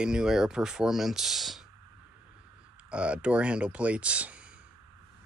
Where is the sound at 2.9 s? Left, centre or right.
Centre.